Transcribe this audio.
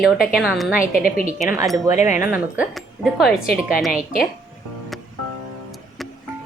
ഇതിലോട്ടൊക്കെ നന്നായി തന്നെ പിടിക്കണം. അതുപോലെ വേണം നമുക്ക് ഇത് കുഴച്ചെടുക്കാനായിട്ട്.